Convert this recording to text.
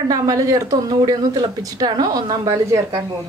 രണ്ടാം പാല് ചേർത്ത് ഒന്നുകൂടി ഒന്ന് തിളപ്പിച്ചിട്ടാണ് ഒന്നാം പാല് ചേർക്കാൻ പോകുന്നത്.